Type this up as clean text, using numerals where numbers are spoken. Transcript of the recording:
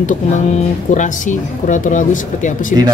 Untuk mengkurasi kurator lagu seperti apa sih?